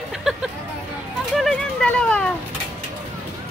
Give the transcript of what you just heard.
Ang gulo niyang dalawa.